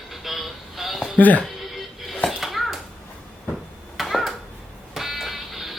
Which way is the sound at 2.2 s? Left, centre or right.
Centre.